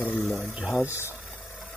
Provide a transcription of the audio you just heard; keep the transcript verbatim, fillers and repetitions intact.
الجهاز.